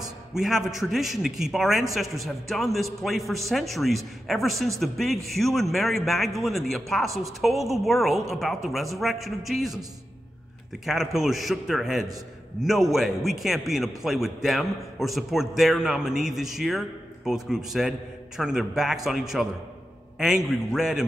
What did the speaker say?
We have a tradition to keep. Our ancestors have done this play for centuries, ever since the big human Mary Magdalene and the apostles told the world about the resurrection of Jesus. The caterpillars shook their heads. No way, we can't be in a play with them or support their nominee this year, both groups said, turning their backs on each other. Angry red and